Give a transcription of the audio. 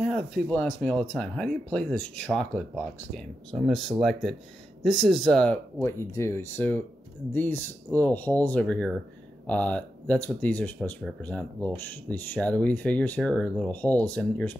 I have people ask me all the time, how do you play this chocolate box game? So I'm going to select it. This is what you do. So these little holes over here, that's what these are supposed to represent. These shadowy figures here are little holes, and you're